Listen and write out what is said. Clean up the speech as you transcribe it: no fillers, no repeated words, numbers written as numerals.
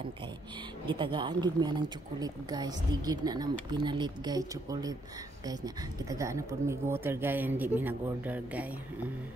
Kay gitagaan gyud mi anang chocolate, guys. Di gyud na namo pinalit, guys, chocolate, guys nya. Gitagaan na pud mi water, guys, hindi mi nag-order, guys.